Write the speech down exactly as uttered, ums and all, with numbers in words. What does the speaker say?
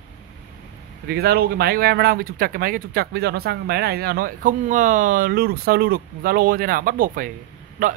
Vì cái Zalo cái máy của em nó đang bị trục trặc, cái máy cái trục trặc, bây giờ nó sang cái máy này nó lại không uh, lưu được, sao lưu được Zalo thế nào, bắt buộc phải đợi.